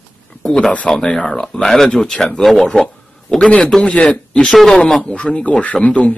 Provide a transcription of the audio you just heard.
顾大嫂那样了，来了就谴责我说：“我给你的东西你收到了吗？”我说：“你给我什么东西？”